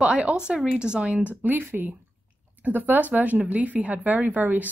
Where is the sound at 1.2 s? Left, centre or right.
Right.